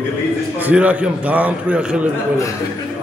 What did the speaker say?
ზირაქემ დაამტვრია ხელები ყველამ.